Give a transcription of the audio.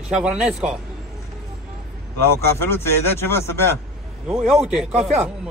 Șavranesco. La o cafeluță, i-ai dat ceva să bea? Nu? Ia uite, cafea.